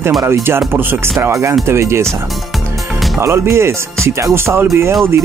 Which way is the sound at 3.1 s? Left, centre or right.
Right.